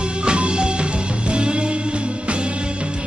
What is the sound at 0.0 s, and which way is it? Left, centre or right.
Music, right.